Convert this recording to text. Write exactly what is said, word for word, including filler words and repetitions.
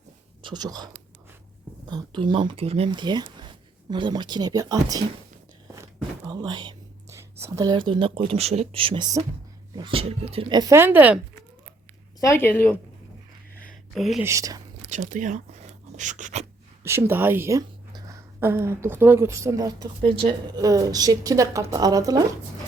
Çocuk e, duymam görmem diye. Bunları da makineye bir atayım. Vallahi sandalyeleri de önüne koydum şöyle düşmesin. Bunları içeri götüreyim. Efendim. Güzel geliyorum. Öyle işte. Cadı ya. Ama şükür. Şimdi daha iyi. Ee, doktora götürsem de artık bence e, şey, Kindergarten'da aradılar.